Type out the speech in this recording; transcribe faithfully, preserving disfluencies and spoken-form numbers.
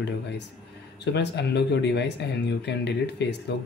Video guys. So friends, unlock your device and you can delete face lock.